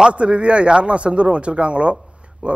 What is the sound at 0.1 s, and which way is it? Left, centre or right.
Speech, right.